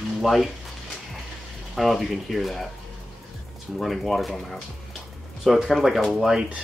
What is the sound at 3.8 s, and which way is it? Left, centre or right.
Speech, centre.